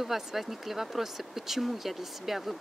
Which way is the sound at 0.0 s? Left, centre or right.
Centre.